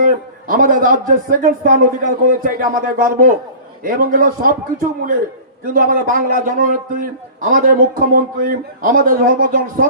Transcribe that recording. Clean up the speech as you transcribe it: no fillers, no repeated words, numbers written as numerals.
আমাদের রাজ্যের সেকেন্ড স্থান অধিকার করেছে, এটা আমাদের গর্ব। এবং এগুলো সবকিছু মূলে কিন্তু আমাদের বাংলা জননেত্রী, আমাদের মুখ্যমন্ত্রী, আমাদের সর্বজন।